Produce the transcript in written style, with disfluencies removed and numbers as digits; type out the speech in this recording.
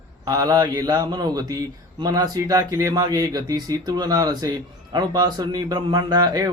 आला गेला मनोगती, मनासी टाकिले मागे गतीसी तुलना नसे. अणुपासून ब्रह्मांडा.